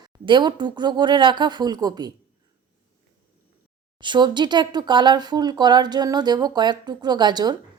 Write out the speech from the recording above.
দেব টুকরো করে রাখা ফুলকপি। সবজিটা একটু কালারফুল করার জন্য দেব কয়েক টুকরো গাজর।